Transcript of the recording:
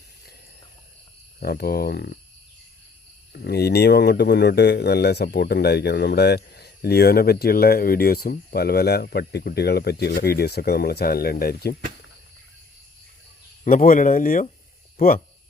അപ്പോൾ ഇനിയും അങ്ങോട്ട് മുന്നോട്ട് നല്ല സപ്പോർട്ട് ഉണ്ടായിരിക്കണം. നമ്മുടെ ലിയോനെ പറ്റിയുള്ള വീഡിയോസും പല പല പട്ടിക്കുട്ടികളെ പറ്റിയുള്ള വീഡിയോസൊക്കെ നമ്മളെ ചാനലിലുണ്ടായിരിക്കും. എന്നാൽ പോവല്ലേടാ ലിയോ, പോവാ.